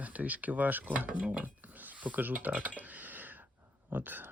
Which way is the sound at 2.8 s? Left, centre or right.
Right.